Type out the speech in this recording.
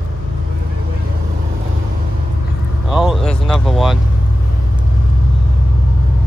Oh, there's another one.